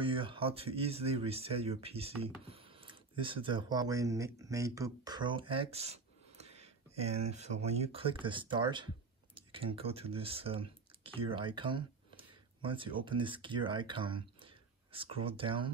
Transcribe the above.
You how to easily reset your PC. This is the Huawei MateBook Pro X, and so when you click the start, you can go to this gear icon. Once you open this gear icon, scroll down.